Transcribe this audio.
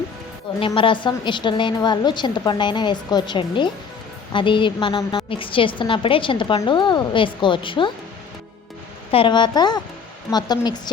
నిమ్మరసం ఇష్టం లేని వాళ్ళు చింతపండు అయినా వేసుకోవచ్చండి. అది మనం మిక్స్ చేస్తున్నప్పుడే చింతపండు వేసుకోవచ్చు. తర్వాత మొత్తం మిక్స్.